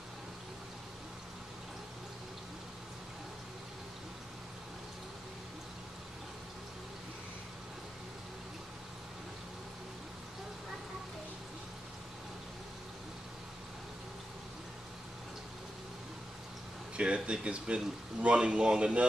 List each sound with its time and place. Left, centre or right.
16.9 s speech: right